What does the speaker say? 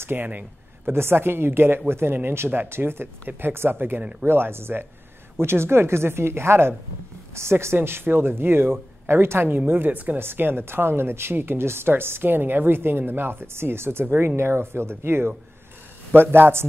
Scanning. But the second you get it within an inch of that tooth, it picks up again and it realizes it, which is good because if you had a 6-inch field of view, every time you moved it, it's going to scan the tongue and the cheek and just start scanning everything in the mouth it sees. So it's a very narrow field of view, but that's